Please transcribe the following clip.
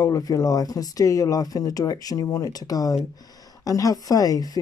Of your life and steer your life in the direction you want it to go, and have faith.